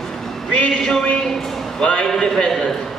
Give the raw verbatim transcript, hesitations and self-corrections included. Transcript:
We the jury find the defendant.